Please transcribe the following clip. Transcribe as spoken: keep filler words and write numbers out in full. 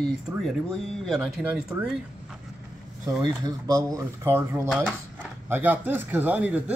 I do believe. Yeah, nineteen ninety-three. So he's, his bubble, his card's real nice. I got this 'cause I needed this.